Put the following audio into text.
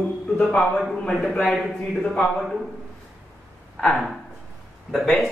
2 to the power 2 multiplied with 3 to the power 2. And the best